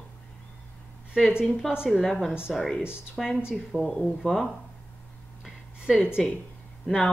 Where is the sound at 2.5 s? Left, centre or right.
Centre.